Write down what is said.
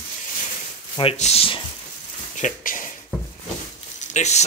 Let's check this.